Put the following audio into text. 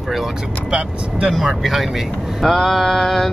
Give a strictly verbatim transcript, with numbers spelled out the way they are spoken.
Very long, so that's Denmark behind me. And